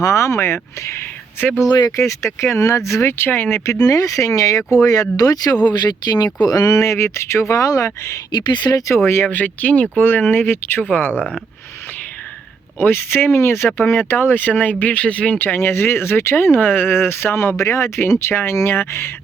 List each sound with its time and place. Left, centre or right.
0.0 s speech: left
1.6 s speech: left
2.0 s speech: left
3.7 s speech: left
5.6 s speech: left
6.8 s speech: left
8.3 s speech: left
9.0 s speech: left
11.1 s speech: centre
12.8 s speech: left